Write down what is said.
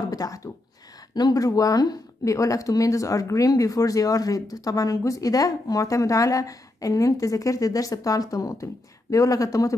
بتاعته. Number 1 بيقول لك tomatoes are green before they are red. طبعا الجزء ده معتمد على ان انت ذاكرت الدرس بتاع الطماطم. بيقول لك الطماطم.